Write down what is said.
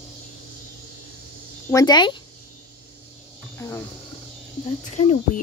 One day? That's kind of weird.